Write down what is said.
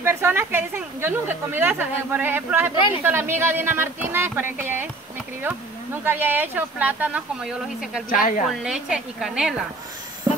Personas que dicen, yo nunca he comido eso. Por ejemplo, hace poquito la amiga Dina Martínez, parece que ella es, me escribió, nunca había hecho plátanos como yo los hice aquel día, con leche y canela.